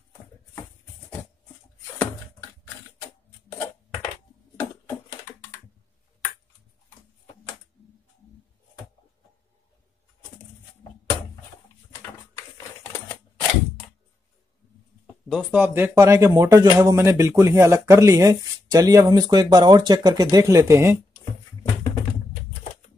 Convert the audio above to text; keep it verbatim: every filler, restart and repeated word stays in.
दोस्तों आप देख पा रहे हैं कि मोटर जो है वो मैंने बिल्कुल ही अलग कर ली है। चलिए अब हम इसको एक बार और चेक करके देख लेते हैं।